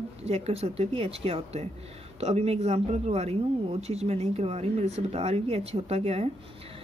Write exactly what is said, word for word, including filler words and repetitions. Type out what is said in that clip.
Check कर सकते हो कि एच क्या होता है। तो अभी मैं एग्जांपल करवा रही हूँ, वो चीज़ मैं नहीं करवा रही हूँ, मैं जैसे बता रही हूँ कि एच होता क्या है।